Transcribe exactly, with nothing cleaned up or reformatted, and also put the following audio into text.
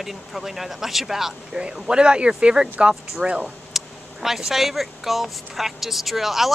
I didn't probably know that much about. Great. What about your favorite golf drill? My favorite golf practice drill. I